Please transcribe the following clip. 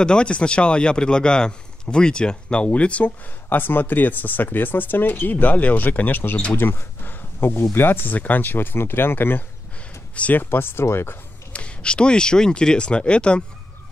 Давайте сначала я предлагаю выйти на улицу, осмотреться с окрестностями и далее уже, конечно же, будем углубляться, заканчивать внутрянками всех построек. Что еще интересно, это